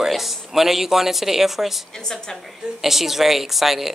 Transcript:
Yes. When are you going into the Air Force? In September. And she's very excited.